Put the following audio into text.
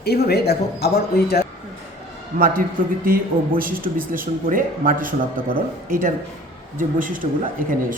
এইভাবে দেখো আবার ওইটা মাটির প্রকৃতি ও বৈশিষ্ট্য বিশ্লেষণ করে মাটি শনাক্তকরণ, এইটার যে বৈশিষ্ট্যগুলো এখানে।